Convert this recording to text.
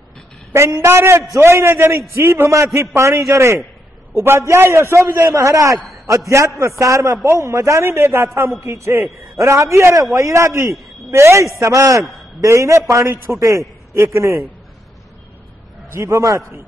પેંડાને જોઈને જેની જીભમાંથી પાણી જરે. ઉપાધ્યાય યશોવિજય મહારાજ અધ્યાત્મ સારમાં બહુ મજાની બે ગાથા મૂકી છે. રાગી અને વૈરાગી બે સમાન, બેયને પાણી છૂટે, એકને જીભમાંથી.